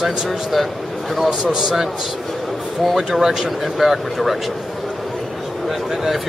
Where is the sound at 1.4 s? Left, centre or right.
Centre.